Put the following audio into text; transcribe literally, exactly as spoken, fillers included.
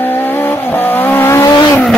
(no speech)